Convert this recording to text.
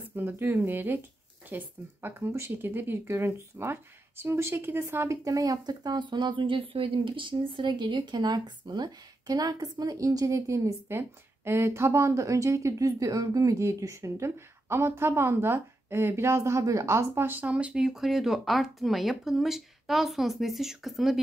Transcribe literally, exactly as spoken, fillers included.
Kısmını düğümleyerek kestim. Bakın bu şekilde bir görüntüsü var. Şimdi bu şekilde sabitleme yaptıktan sonra az önce söylediğim gibi şimdi sıra geliyor kenar kısmını. Kenar kısmını incelediğimizde e, tabanda öncelikle düz bir örgü mü diye düşündüm. Ama tabanda e, biraz daha böyle az başlanmış ve yukarıya doğru arttırma yapılmış. Daha sonrasında ise şu kısmını bir